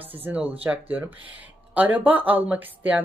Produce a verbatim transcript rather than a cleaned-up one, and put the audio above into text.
Sizin olacak diyorum. Araba almak isteyen